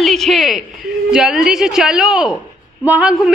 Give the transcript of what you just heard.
जल्दी से, जल्दी से चलो वहां घूमे।